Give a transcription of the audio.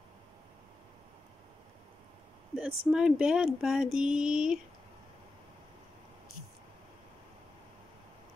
That's my bed, buddy.